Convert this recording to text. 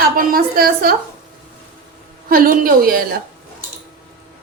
आपण मस्त असं हलवून घेऊया याला.